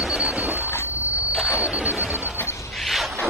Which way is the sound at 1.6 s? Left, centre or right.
Centre.